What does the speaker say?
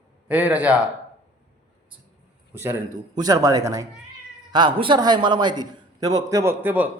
ए राजा, हुशार आहे ना तू? हुशार बाळ आहे का नाही? हा, हुशार आहे, मला माहिती. ते बघ, ते बघ, ते बघ.